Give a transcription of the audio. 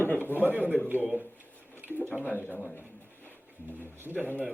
볼만해요 근데 그거. 장난 아니에요, 장난 아니에요. 진짜 장난 아니에요.